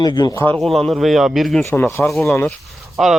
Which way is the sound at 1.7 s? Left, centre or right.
Left.